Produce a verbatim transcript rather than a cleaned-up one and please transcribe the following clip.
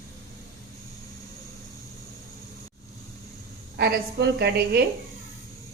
அரை ஸ்பூன் கடுகு.